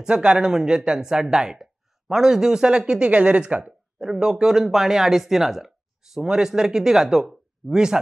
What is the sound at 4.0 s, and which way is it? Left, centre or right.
Speech, centre.